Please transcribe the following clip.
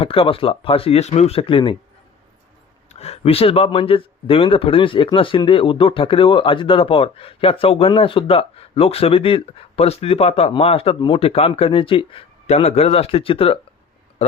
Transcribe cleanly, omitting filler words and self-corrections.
फटका बसला, फारशी यश मिळू शकले नाही. विशेष बाब म्हणजेच देवेंद्र फडणवीस, एकनाथ शिंदे, उद्धव ठाकरे व अजितदादा पवार या चौघांना सुद्धा लोकसभेतील परिस्थिती पाहता महाराष्ट्रात मोठे काम करण्याची त्यांना गरज असल्याचे चित्र.